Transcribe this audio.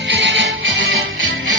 (no speech)